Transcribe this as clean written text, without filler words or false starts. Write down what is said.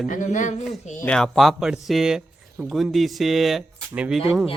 આનું નામ શું છે? ને આ પાપડ છે, ગુંદી છે ને બીજું શું?